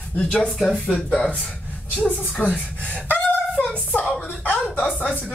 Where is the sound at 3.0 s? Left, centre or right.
Left.